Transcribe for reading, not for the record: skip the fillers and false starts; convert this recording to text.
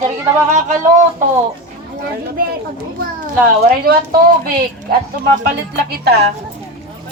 Diri kita makakaluto. La, waray liwat tubig. Adto mapalit la kita.